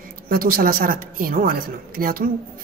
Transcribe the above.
134 A ነው ማለት ነው። ምክንያቱም